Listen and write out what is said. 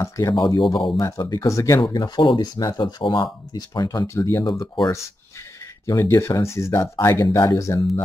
Clear about the overall method, because again, we're going to follow this method from this point until the end of the course. The only difference is that eigenvalues and